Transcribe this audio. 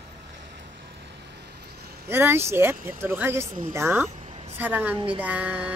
11시에 뵙도록 하겠습니다. 사랑합니다.